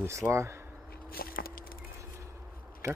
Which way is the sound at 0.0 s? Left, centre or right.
Right.